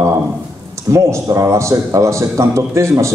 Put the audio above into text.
mostra alla 78esima